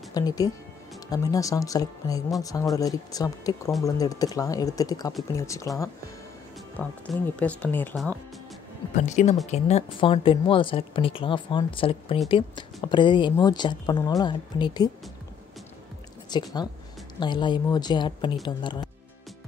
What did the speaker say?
பண்ணிவிட்டு நம்ம என்ன சாங் செலக்ட் பண்ணியிருக்கோமோ அந்த சாங்கோட லிரிக்ஸ்லாம் போய்ட்டு க்ரோம்லேருந்து எடுத்துக்கலாம். எடுத்துகிட்டு காப்பி பண்ணி வச்சுக்கலாம். அடுத்தது இங்கே பேஸ்ட் பண்ணிடலாம். பண்ணிவிட்டு நமக்கு என்ன ஃபாண்ட் வேணுமோ அதை செலக்ட் பண்ணிக்கலாம். ஃபாண்ட் செலக்ட் பண்ணிவிட்டு அப்புறம் எதாவது எமோஜி ஆட் பண்ணணுன்னாலும் ஆட் பண்ணிவிட்டு வச்சுக்கலாம். நான் எல்லா எமோஜியும் ஆட் பண்ணிவிட்டு வந்துடுறேன்.